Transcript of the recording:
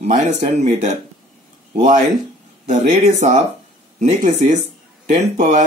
minus 10 meter, while the radius of nucleus is 10 power